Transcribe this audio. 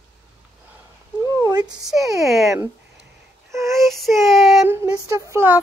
Oh, it's Sam. Hi, Sam. Mr. Fluff.